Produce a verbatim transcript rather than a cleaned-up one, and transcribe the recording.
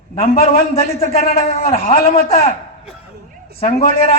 Number one ದಲಿತ ಕರ್ನಾಟಕ ಹಾಲು ಮತ ಸಂಗೊಳ್ಳಿ.